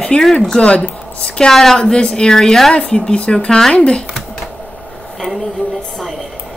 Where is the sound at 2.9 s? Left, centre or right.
Left.